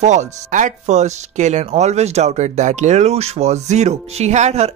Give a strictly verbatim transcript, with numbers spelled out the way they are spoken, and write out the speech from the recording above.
False. At first, Kalen always doubted that Lelouch was Zero. She had her